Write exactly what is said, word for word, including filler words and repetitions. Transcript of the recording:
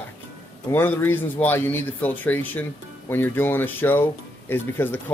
And one of the reasons why you need the filtration when you're doing a show is because the